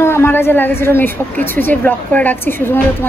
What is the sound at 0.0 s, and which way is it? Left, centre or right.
A woman's voice, left.